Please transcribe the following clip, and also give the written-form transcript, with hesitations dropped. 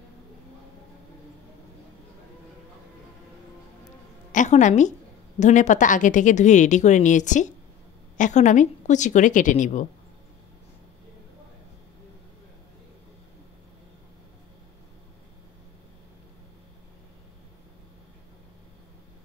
এখন আমি ধনেপাতা আগে থেকে ধুয়ে রেডি করে নিয়েছি। এখন আমি কুচি করে কেটে নিব।